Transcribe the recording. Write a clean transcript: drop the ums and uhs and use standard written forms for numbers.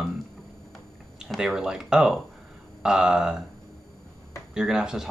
They were like, oh, you're gonna have to